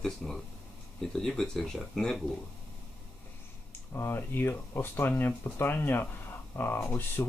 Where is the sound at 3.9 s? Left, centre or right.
Left.